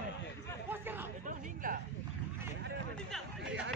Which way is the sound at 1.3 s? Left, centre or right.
Right.